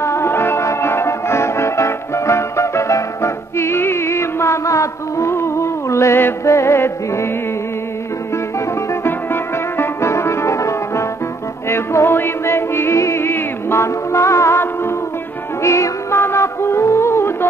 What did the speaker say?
Η μάνα του λεβέντη. Εγώ είμαι η μανούλα του, η μάνα που το